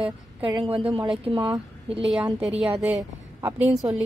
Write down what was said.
கிழங்கு வந்து முளைக்குமா இல்லையான்னு தெரியாது அப்படின்னு சொல்லி.